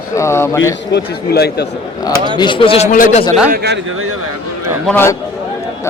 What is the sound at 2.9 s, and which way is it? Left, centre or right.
Speech, left.